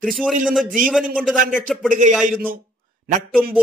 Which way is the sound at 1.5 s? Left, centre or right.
Centre.